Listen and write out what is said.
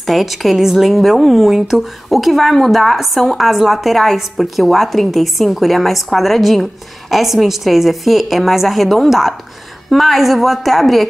Estética, eles lembram muito. O que vai mudar são as laterais, porque o A35 ele é mais quadradinho, S23 FE é mais arredondado. Mas eu vou até abrir